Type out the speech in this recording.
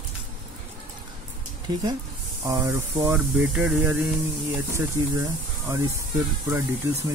ठीक है। और for better hearing ये अच्छा चीज़ है और इस पर पूरा डिटेल्स में।